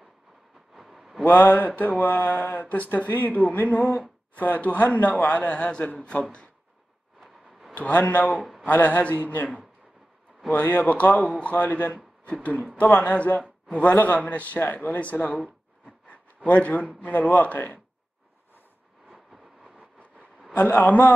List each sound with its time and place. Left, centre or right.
0.7 s a sound: centre
1.2 s a man's voice: left
7.7 s speech: left
8.4 s speech: centre
8.6 s speech: left
10.5 s a man's voice: left
14.7 s speech: left
15.0 s a man's voice: left
15.3 s a sound: left
16.4 s a man's voice: left
19.0 s vehicle: centre
20.6 s speech: left